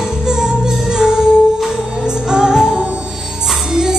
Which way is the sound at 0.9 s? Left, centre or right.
Centre.